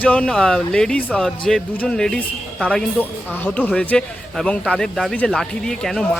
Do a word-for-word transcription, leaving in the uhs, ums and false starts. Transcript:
জন ladies, যে দুজন ladies তারা কিন্তু আহত হয়েছে এবং তাদের দাবি যে লাঠি দিয়ে কেন।